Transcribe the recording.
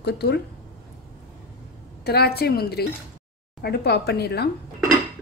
தூள், திராட்சை முந்திரி. அடுப்பு ஆஃப் பண்ணிடலாம்.